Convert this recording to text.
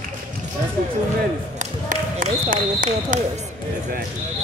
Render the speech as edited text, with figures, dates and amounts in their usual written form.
Less than 2 minutes. And they started with 4 players. Exactly.